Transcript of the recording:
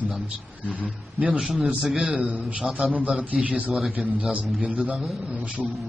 Мен ушул нерсеге ушу атанын дагы тиешеси бар экенин жазгым келди дагы ушул.